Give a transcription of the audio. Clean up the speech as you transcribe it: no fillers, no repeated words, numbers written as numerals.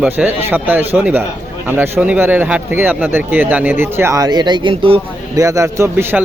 বসে সপ্তাহে শনিবার। আমরা শনিবারের হাট থেকে আপনাদেরকে জানিয়ে দিচ্ছি। আর এটাই কিন্তু 2024 সাল।